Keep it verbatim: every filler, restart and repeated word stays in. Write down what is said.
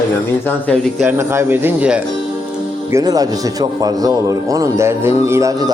İnsan sevdiklerini kaybedince gönül acısı çok fazla olur. Onun derdinin ilacı da